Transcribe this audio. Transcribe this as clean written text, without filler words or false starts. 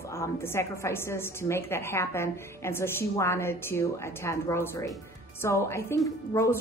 The sacrifices to make that happen, and so she wanted to attend Rosary. So I think Rosary.